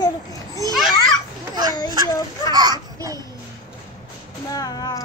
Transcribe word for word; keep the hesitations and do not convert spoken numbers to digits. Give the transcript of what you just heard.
Yeah, your coffee. Mom.